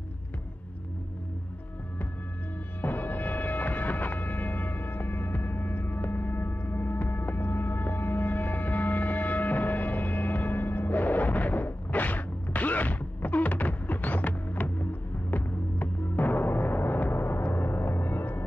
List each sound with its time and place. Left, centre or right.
2.8 s music: left